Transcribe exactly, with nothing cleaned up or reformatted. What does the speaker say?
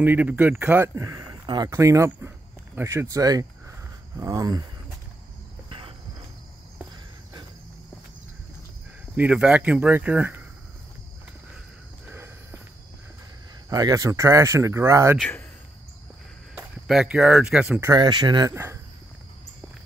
Need a good cut, uh, clean up, I should say. Um, need a vacuum breaker. I got some trash in the garage. Backyard's got some trash in it.